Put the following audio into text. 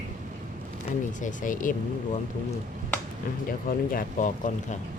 อันนี้ใส่ไซส์ M มันหลวมถุงมือ อ่ะ เดี๋ยวขออนุญาตปอกก่อนค่ะ